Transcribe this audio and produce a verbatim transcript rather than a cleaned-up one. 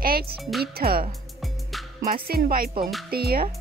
Egg beater ម៉ាស៊ីនវាយពងទា។